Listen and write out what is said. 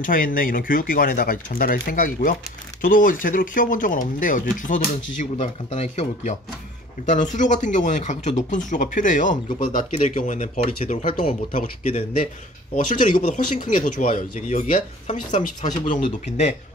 근처에 있는 이런 교육기관에다가 전달할 생각이고요. 저도 제대로 키워본 적은 없는데 이제 주워들은 지식으로다가 간단하게 키워볼게요. 일단은 수조 같은 경우에는 가급적 높은 수조가 필요해요. 이것보다 낮게 될 경우에는 벌이 제대로 활동을 못하고 죽게 되는데 실제로 이것보다 훨씬 큰 게 더 좋아요. 이제 여기가 30, 30, 45 정도 높이인데.